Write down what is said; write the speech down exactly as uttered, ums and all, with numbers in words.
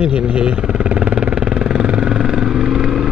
In here.